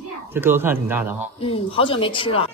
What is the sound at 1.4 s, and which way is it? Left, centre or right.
Speech, centre.